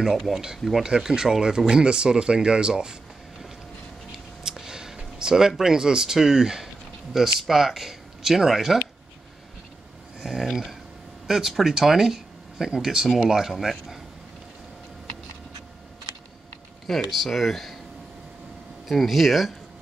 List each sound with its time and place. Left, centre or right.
0.0 s speech: centre
0.8 s speech: centre
4.4 s a sound: centre
5.6 s speech: centre
10.2 s speech: centre
16.8 s speech: centre
18.9 s speech: centre